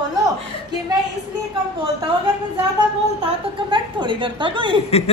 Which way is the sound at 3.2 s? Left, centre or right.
Right.